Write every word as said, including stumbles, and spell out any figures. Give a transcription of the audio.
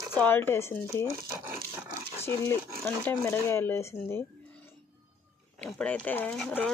Salt వేసింది, chilli అంటే మిరగాయలు వేసింది. ఇప్పుడైతే రోడ్.